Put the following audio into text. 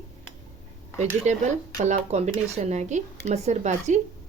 Vegetable pulao combination ಆಗಿ ಮೊಸರು ಬಾಜಿ.